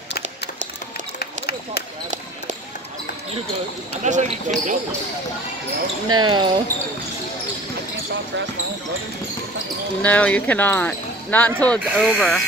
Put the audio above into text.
I'm gonna go talk trash to Anthony. I really want to. You go. I'm not trying to get kicked out though. No. I can't talk trash to my own brother. No, you cannot. Not until it's over.